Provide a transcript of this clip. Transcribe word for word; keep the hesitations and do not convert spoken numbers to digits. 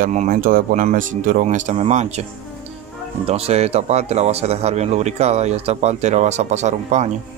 Al momento de ponerme el cinturón este me manche. Entonces esta parte la vas a dejar bien lubricada y esta parte la vas a pasar un paño.